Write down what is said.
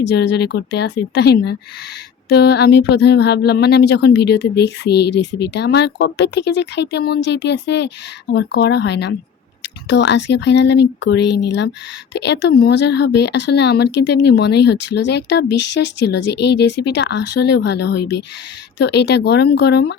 জোরে জোরে করতে আসি, তাই না? তো আমি প্রথমে ভাবলাম, মানে আমি যখন ভিডিওতে দেখছি এই রেসিপিটা, আমার কবে থেকে যে খাইতে মন চাইতেছে, আমার করা হয় না। তো আজকে ফাইনালি আমি করেই নিলাম। তো এত মজার হবে আসলে আমার কিন্তু এমনি মনেই হচ্ছিল যে একটা বিশ্বাস ছিল যে এই রেসিপিটা আসলেও ভালো হইবে। তো এটা গরম গরম।